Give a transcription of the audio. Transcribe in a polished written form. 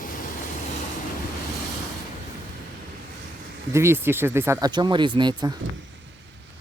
260. А в чому різниця?